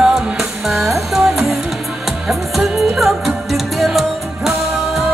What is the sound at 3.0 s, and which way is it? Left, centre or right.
Music, centre.